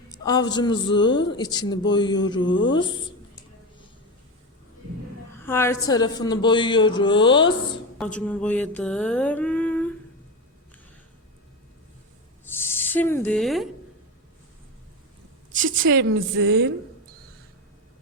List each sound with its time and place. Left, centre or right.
0.3 s speech: centre
2.4 s speech: left
2.6 s speech: centre
5.3 s speech: centre
7.9 s a sound: centre
12.5 s snake: centre
15.5 s a woman's voice: right
15.8 s a woman's voice: right